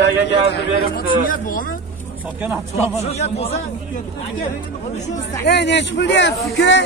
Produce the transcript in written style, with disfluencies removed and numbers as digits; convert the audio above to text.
Gazni beribdi. Niyat bormi? Sotgan Niyat bo'lsa, aka, Ey, nechi pul deyapsiz, uka?